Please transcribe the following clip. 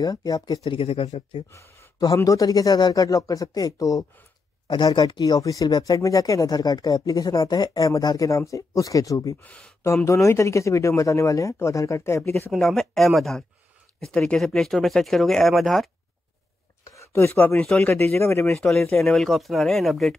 कि आप किस तरीके से कर सकते हैं। तो हम दो तरीके से आधार कार्ड लॉक कर सकते हैं। एक तो आधार कार्ड की ऑफिशियल वेबसाइट में जाके, आधार कार्ड का एप्लीकेशन आता है एम आधार के नाम से, उसके थ्रू भी। तो हम दोनों ही तरीके से वीडियो में बताने वाले हैं। तो आधार कार्ड का एप्लीकेशन का नाम है एम आधार। इस तरीके से प्ले स्टोर में सर्च करोगे एम आधार तो इसको आप इंस्टॉल कर दीजिएगा। मेरे में इंस्टॉल है इसलिए एनेबल का ऑप्शन आ रहा है एंड अपडेट।